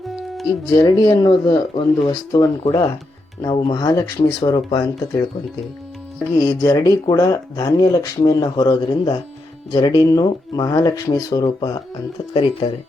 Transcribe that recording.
ಈ ಜರಡಿ ಅನ್ನೋದು ಒಂದು ವಸ್ತುವನ್ನು ಕೂಡ ನಾವು ಮಹಾಲಕ್ಷ್ಮಿ ಸ್ವರೂಪ ಅಂತ ತಿಳ್ಕೊತೀವಿ. ಹಾಗೆ ಈ ಜರಡಿ ಕೂಡ ಧಾನ್ಯಲಕ್ಷ್ಮಿಯನ್ನು ಹೊರೋದ್ರಿಂದ ಜರಡಿಯನ್ನು ಮಹಾಲಕ್ಷ್ಮಿ ಸ್ವರೂಪ ಅಂತ ಕರೀತಾರೆ.